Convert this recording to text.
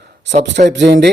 Subscribe చేయండి.